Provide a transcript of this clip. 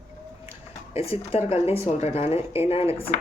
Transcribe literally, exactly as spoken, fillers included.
சித்தர்கள்னே சொல்கிறேன் நான். ஏன்னா எனக்கு.